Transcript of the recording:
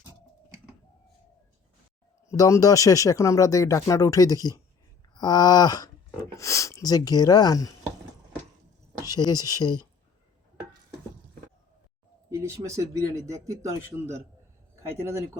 দম দেওয়া শেষ, এখন আমরা দেখি ঢাকনাটা উঠেই দেখি। আহ, যে গেরান, সেই সেই। ইলিশ মাছের বিরিয়ানি দেখতেই তো অনেক সুন্দর, খাইতে না জানি।